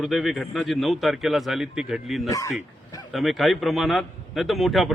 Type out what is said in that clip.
दुर्दैवी घटना जी 9 तारखेला झाली ती घडली नसती. त्यामुळे काही प्रमाणात नाही तर मोठ्या.